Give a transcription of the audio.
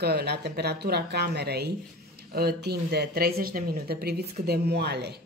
La temperatura camerei timp de 30 de minute. Priviți cât de moale.